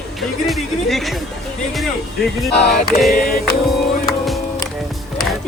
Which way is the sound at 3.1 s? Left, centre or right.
Left.